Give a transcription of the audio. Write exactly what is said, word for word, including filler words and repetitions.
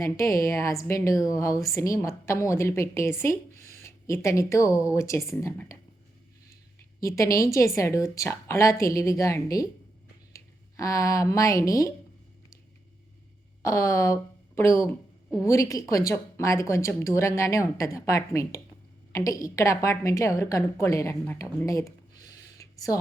అంటే హస్బెండ్ హౌస్ని మొత్తము వదిలిపెట్టేసి ఇతనితో వచ్చేసిందనమాట. ఇతను ఏం చేశాడు, చాలా తెలివిగా అండి, ఆ అమ్మాయిని ఇప్పుడు ఊరికి కొంచెం మాది కొంచెం దూరంగానే ఉంటుంది అపార్ట్మెంట్. అంటే ఇక్కడ అపార్ట్మెంట్లో ఎవరు కనుక్కోలేరు అనమాట ఉండేది. సో.